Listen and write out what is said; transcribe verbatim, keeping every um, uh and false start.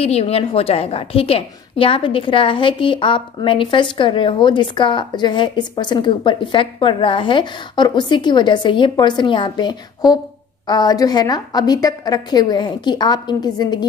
Reunion हो जाएगा, ठीक है। यहाँ पे दिख रहा है कि आप मैनिफेस्ट कर रहे हो जिसका जो है इस पर्सन के ऊपर इफेक्ट पड़ रहा है और उसी की वजह से ये पर्सन यहाँ पे होप जो है ना अभी तक रखे हुए हैं कि आप इनकी ज़िंदगी।